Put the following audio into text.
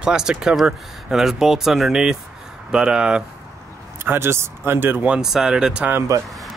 Plastic cover, and there's bolts underneath, but I just undid one side at a time. But